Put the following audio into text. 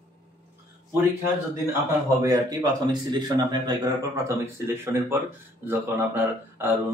পরীক্ষা যদি আপনার হবে আর কি, প্রাথমিক সিলেকশন আপনি অ্যাপ্লাই করার পর প্রাথমিক সিলেকশনের পর যখন আপনার রোল